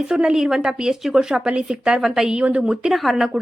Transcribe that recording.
ಮೈಸೂರಿನಲ್ಲಿ ಇರುವಂತಹ PSG gold shop ಅಲ್ಲಿ ಸಿಗ್ತಾ ಇರುವಂತಹ ಈ ಒಂದು ಮುತ್ತಿನ ಹಾರನ ಕೂಡ.